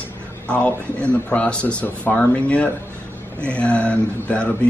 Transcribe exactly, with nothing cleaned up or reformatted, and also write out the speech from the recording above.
Out in the process of farming it, and that'll be